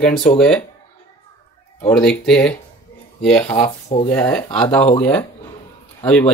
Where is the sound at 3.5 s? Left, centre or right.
Left.